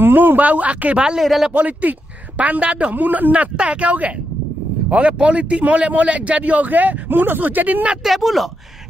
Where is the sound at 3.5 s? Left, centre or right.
Right.